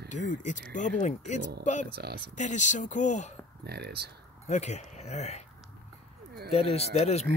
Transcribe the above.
Dude, it's bubbling. It's bubbling. That's awesome. That is so cool. That is. Okay, all right. That is.